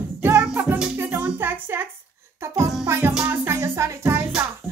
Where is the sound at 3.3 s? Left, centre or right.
Right.